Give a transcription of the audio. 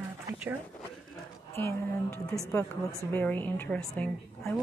Preacher. And this book looks very interesting. I will.